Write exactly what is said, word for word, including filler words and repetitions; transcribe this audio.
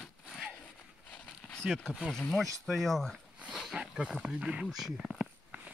Сетка тоже ночь стояла, как и предыдущие.